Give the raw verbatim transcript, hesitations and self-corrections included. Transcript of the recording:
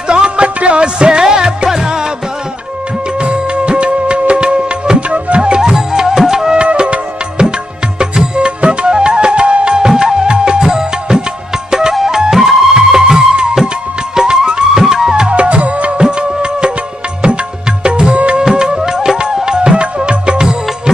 तो मटियो से परावा।